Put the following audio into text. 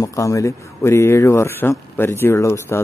മഖാമിൽ ഒരു 7 വർഷം പരിചയമുള്ള ഉസ്താദ്.